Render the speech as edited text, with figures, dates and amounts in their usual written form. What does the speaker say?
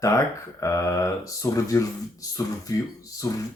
Tak,